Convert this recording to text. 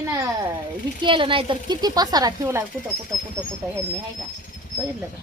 ही केलं नाही तर किती पसारा ठेवलाय कुठं कुठं कुठं कुठं ह्यांनी, आहे का? बघितलं का?